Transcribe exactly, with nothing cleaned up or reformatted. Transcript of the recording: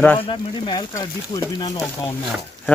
मेरी मैल कर दी पूरी बिना लॉकडाउन में।